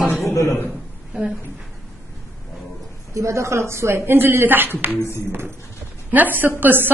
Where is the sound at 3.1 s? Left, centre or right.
Right.